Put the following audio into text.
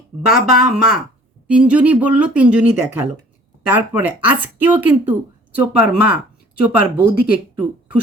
বাবা মা তিনজনই বলল, তিনজনই দেখালো। তারপরে আজকেও কিন্তু চোপার মা চোপার বৌদিকে একটু।